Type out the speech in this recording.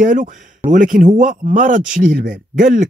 ديالو، ولكن هو ما ردش ليه البال. قال لك.